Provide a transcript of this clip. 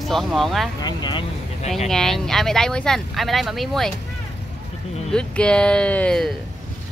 ស្រស់ហ្មងណា ងាញ់ងាញ់ ងាញ់ងាញ់ឲ្យមេដៃមួយសិនឲ្យមេដៃម៉ាមីមួយ Good girl.